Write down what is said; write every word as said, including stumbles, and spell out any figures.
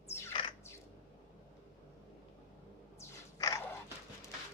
(no speech)